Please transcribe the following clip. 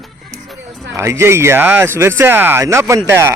ஐயா வெர்சா என்ன பண்ணிட்ட?